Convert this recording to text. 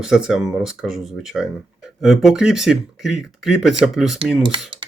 Все це я вам розкажу, звичайно. По кліпсі кріпиться плюс-мінус.